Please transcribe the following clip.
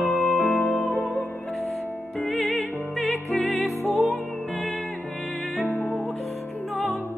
Dende que fun neno non.